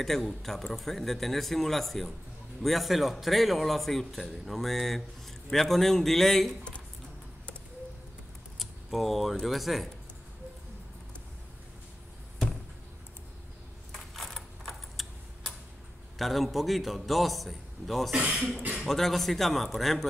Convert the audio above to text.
¿Qué te gusta, profe? De tener simulación. Voy a hacer los tres y luego lo hacéis ustedes. No me... Voy a poner un delay por, yo qué sé. Tarda un poquito, 12, 12. Otra cosita más, por ejemplo,